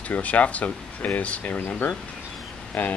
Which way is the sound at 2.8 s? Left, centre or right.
Left.